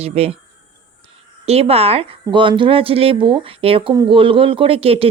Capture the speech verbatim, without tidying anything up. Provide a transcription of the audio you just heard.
আসবে। এবার গন্ধরাজ লেবু এরকম গোল গোল করে কেটে।